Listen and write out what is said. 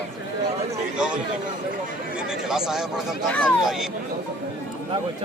ఏం కావాలి నీకు? నేను నీకు ఎలా సహాయపడగలుగుతాను?